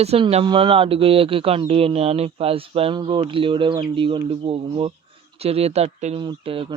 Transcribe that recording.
നമ്മുടെ നാടുകളിലൊക്കെ കണ്ടുവരുന്നതാണ്. പരസ്പരം റോഡിലൂടെ വണ്ടി കൊണ്ട് പോകുമ്പോൾ ചെറിയ തട്ടലും മുട്ടലൊക്കെ.